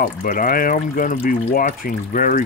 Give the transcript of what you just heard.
But I am going to be watching very